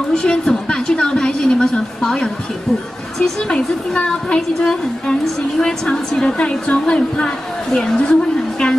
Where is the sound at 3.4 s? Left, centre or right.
Centre.